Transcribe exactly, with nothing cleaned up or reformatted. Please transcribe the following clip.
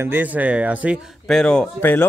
Dice así, pero pelón.